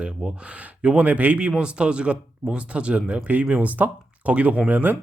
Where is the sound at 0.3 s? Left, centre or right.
Right.